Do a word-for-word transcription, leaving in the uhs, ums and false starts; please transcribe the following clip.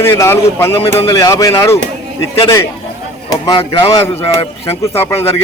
నాలుగు పంతొమ్మిది వందల యాభై నాడు ఇక్కడే మా గ్రామ శంకుస్థాపన జరిగింది.